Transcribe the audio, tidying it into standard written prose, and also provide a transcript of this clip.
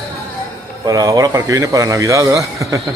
Para ahora, para que viene para Navidad, ¿verdad?